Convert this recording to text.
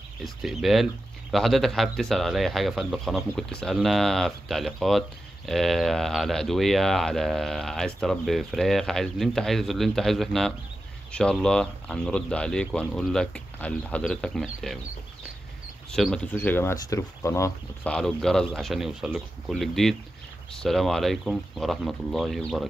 استقبال. لو حضرتك حابب تسأل على أي حاجة في قلب القناة ممكن تسألنا في التعليقات، على أدوية، على عايز تربي فراخ، عايز اللي انت عايزه، إحنا إن شاء الله هنرد عليك وهنقول لك على اللي حضرتك محتاجه. ما تنسوش يا جماعة تشتركوا في القناة وتفعلوا الجرس عشان يوصل لكم كل جديد. السلام عليكم ورحمة الله وبركاته.